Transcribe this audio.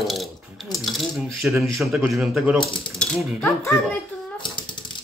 Z 79 roku. Chyba.